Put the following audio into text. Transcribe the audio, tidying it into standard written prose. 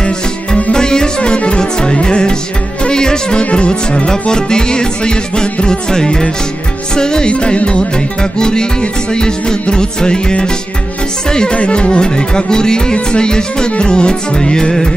Ești, da ești mândruță, ești, ești mândruță la portiță, ești mândruță, ești. Să-i dai lunei ca guriță, ești mândruță, ești. Să-i dai lunei ca guriță, ești mândruță, ești.